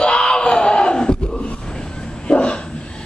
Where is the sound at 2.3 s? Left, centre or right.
Left.